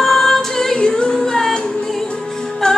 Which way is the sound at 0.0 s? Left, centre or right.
Centre.